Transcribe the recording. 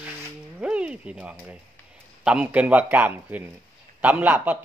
เฮ้ย พี่น้องเอ้ย ตำเกินว่ากล้ามขึ้น ตำลาบปลา